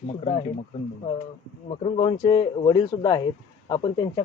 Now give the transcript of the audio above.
सुद्धा आहेत. मकरंद भाऊंचे वडील सुद्धा आहेत. आपण त्यांच्या.